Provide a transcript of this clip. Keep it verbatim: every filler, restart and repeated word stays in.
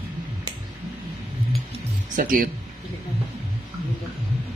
Sakit.